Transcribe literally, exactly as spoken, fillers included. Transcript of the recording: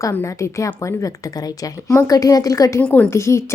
कामना तेथे आपण व्यक्त करायची आहे. मग कठीणातील कठीण कोणतीही इच्छा.